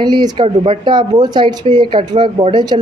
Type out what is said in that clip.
Finally इसका दुपट्टा, both sides पे ये कटवर्क बॉर्डर चला।